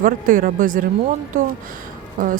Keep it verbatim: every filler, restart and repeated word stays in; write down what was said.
Квартира без ремонту. Е,